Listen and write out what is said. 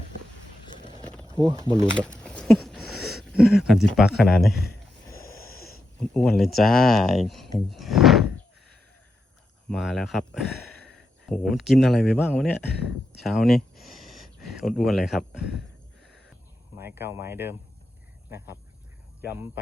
โอ้บ่หลุดหรอก คันจิปักขนาดนี้ มันอ้วนเลยจ้า มาแล้วครับ โอ้โหมันกินอะไรไปบ้างวะเนี่ย เช้านี้ อ้วนๆเลยครับ ไม้เก่าไม้เดิม นะครับ ย้ำไป